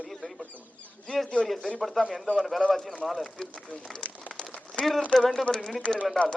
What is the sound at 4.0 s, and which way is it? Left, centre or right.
Crumpling, left.